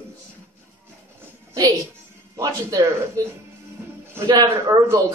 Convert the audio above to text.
Hey, watch it there. We're gonna have an Ergo